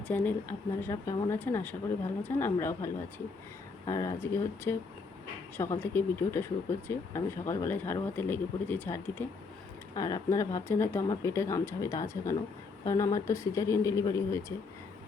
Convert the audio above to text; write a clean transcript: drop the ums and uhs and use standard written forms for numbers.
Channel. আপনারা সব কেমন আছেন? আশা করি ভালো আছেন, আমরাও ভালো আছি। আর আজকে হচ্ছে সকাল থেকে ভিডিওটা শুরু করছি। আমি সকালবেলায় ঝাড়ু হাতে লেগে পড়েছি ঝাড় দিতে। আর আপনারা ভাবছেন হয়তো আমার পেটে গামছা বেঁধে আছে কেন, কারণ আমার তো সিজারিয়ান ডেলিভারি হয়েছে।